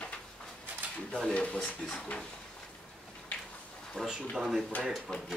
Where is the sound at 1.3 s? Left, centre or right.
Left.